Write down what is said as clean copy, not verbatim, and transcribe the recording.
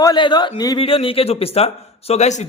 లేదో నీ వీడియో నీకే చూపిస్తా. So guys.